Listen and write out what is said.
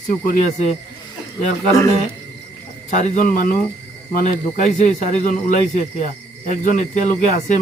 কৰি আছে। ইয়াৰ কাৰণে চাৰিজন মানুহ মানে ঢুকাইছে, চাৰিজন ওলাইছে। এতিয়া একজন এতিয়ালৈকে আছে।